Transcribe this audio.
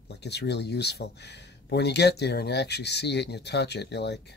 Like it's really useful. But when you get there and you actually see it and you touch it, you're like,